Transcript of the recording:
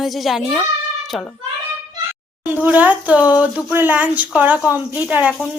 হয়েছে জানিও। চলো বন্ধুরা, তো দুপুরে লাঞ্চ করা কমপ্লিট, আর এখন